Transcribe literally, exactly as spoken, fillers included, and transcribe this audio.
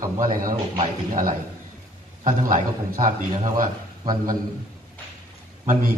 คำว่าแรงงานนอกระบบหมายถึงอะไร ท่านทั้งหลายก็คงทราบดีนะครับว่ามันมัน มันมี